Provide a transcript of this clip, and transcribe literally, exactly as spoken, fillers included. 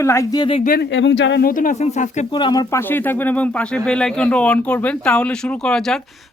Like দিয়ে দেখবেন এবং যারা নতুন আছেন সাবস্ক্রাইব করে আমার পাশেই থাকবেন এবং পাশে বেল আইকনটা অন করবেন। তাহলে শুরু করা যাক।